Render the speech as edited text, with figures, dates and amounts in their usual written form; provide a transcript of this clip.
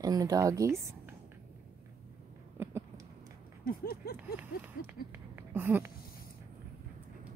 And the doggies.